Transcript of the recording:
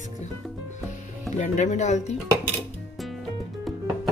Blender में डालती हूँ।